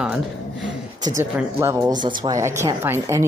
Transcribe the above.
On to different levels. That's why I can't find any.